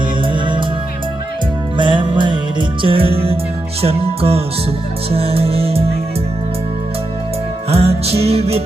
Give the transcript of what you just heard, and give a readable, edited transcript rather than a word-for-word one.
แม้ไม่ได้เจอ ฉันก็สุขใจ หากชีวิต